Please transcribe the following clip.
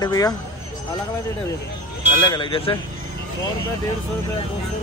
भैया? अलग अलग रेट है भैया। अलग अलग, जैसे 100 रुपये, 150 रुपये, 200।